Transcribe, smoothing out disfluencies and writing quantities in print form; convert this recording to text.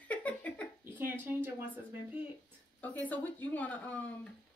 You can't change it once it's been picked. Okay, so what you wanna?